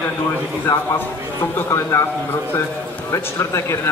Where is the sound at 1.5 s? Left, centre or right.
Left.